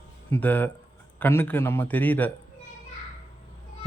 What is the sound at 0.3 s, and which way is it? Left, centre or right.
Speech, centre.